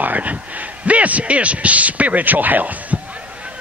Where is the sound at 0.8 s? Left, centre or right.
Right.